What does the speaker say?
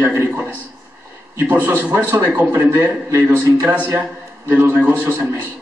Agrícolas, y por su esfuerzo de comprender la idiosincrasia de los negocios en México.